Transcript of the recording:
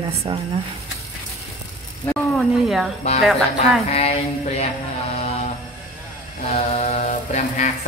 សណាអូនេះ ព្រះបាក់ខែង ព្រះមហាក្ស